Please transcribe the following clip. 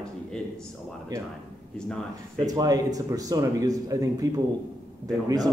he is a lot of the time. He's not. That's why it's a persona, because I think people, the reason